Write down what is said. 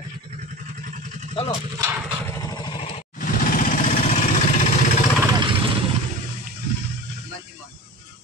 Chalo.